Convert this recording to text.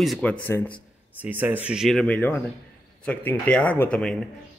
2.400. Se sai a sujeira melhor, né? Só que tem que ter água também, né?